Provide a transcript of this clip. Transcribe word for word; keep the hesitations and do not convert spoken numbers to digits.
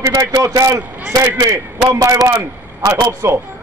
Be back to hotel safely, one by one. I hope so.